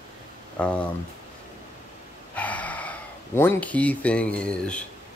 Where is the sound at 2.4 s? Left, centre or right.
Centre.